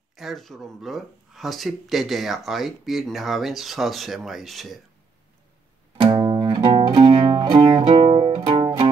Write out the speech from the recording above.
Erzurumlu Hasip Dede'ye ait bir Nihavend saz semaisi.